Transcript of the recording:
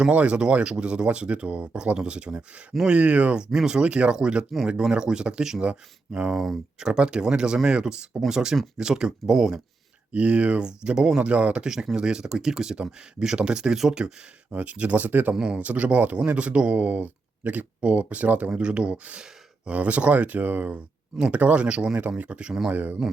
Мала і задуває, якщо буде задувати сюди, то прохладно досить вони. Ну і мінус великий, я рахую, для, ну, якби вони рахуються тактично, да, шкарпетки, вони для зими тут, по-моєму, 47% бавовни. І для бавовна, для тактичних, мені здається, такої кількості, там, більше там, 30% чи 20%, там, ну, це дуже багато. Вони досить довго, як їх постирати, вони дуже довго висохають. Ну, таке враження, що вони там, їх практично немає. Ну,